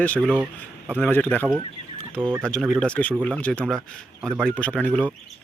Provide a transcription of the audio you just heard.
সেগুলো আপনাদের মাঝে একটু দেখাবো। তো তার জন্য ভিডিওটা আজকে শুরু করলাম। যেহেতু আমরা আমাদের বাড়ির পোষা প্রাণীগুলো।